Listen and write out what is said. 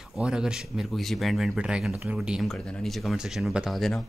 और अगर मेरे को किसी बैंड वैंड पे ट्राई करना तो मेरे को DM कर देना, नीचे कमेंट सेक्शन में बता देना।